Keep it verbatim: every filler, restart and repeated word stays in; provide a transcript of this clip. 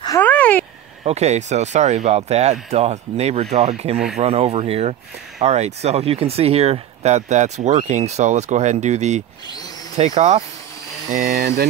Hi. Okay, so sorry about that. Dog, neighbor dog came run over here. All right, so you can see here that that's working. So let's go ahead and do the takeoff, and then